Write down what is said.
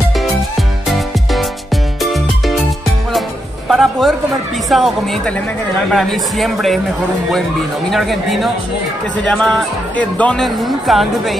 Bueno, para poder comer pizza o comida italiana en general, para mí siempre es mejor un buen vino. Vino argentino que se llama Edone, nunca antes pedí.